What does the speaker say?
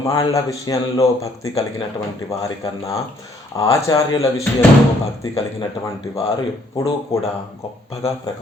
పెరుమాళ్ళ విషయంలో భక్తి కలిగినటువంటి వారి కన్నా ఆచార్యుల విషయంలో భక్తి కలిగినటువంటి వారు ఎప్పుడూ కూడా గొప్పగా.